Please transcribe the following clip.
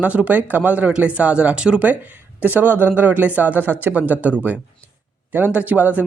रुपये, कमाल दर भेटले 6800 रुपये, ते सर्वसाधारण दर भेटले 6775 रुपये. त्यानंतरची बाजार.